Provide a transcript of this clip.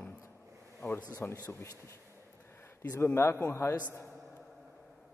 Aber das ist auch nicht so wichtig. Diese Bemerkung heißt,